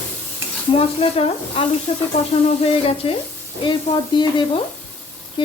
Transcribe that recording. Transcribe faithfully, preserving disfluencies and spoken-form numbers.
মশলাটা আলুর সাথে কষানো হয়ে গেছে। এরপর দিয়ে দেব।